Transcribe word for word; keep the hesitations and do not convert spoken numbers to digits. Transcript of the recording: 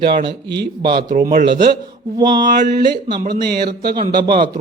ആണ് ഈ ബാത്റൂം ഉള്ളത്. വാളിൽ നമ്മൾ നേരത്തെ കണ്ട ബാത്റൂം.